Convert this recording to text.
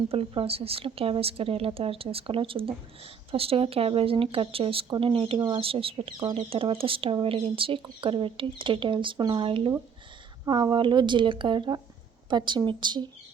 Simple ప్రాసెస్లో cabbage curry ఎలా తయారు చేసుకోవాలో చూద్దాం. ఫస్ట్గా క్యాబేజీని కట్ చేసుకొని నీట్గా వాష్ చేసి పెట్టుకోవాలి. తర్వాత స్టవ్ వెలిగించి కుక్కర్ పెట్టి 3 table spoon oil, ఆవాలు, జీలకర్ర, పచ్చిమిర్చి.